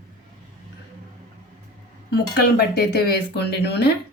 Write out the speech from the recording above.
ముక్కలను బట్టి అయితే వేసుకోండి నూనె.